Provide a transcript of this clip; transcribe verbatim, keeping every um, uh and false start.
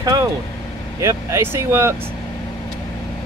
Cool. Yep, A C works.